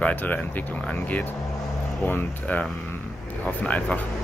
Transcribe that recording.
Weitere Entwicklung angeht. Und wir hoffen einfach,